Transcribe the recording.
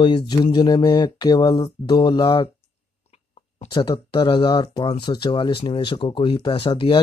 इस झुनझुने में केवल 2,77,544 निवेशकों को ही पैसा दिया।